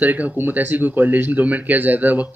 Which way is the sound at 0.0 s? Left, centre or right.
Right.